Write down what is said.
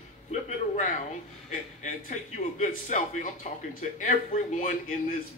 Flip it around and take you a good selfie. I'm talking to everyone in this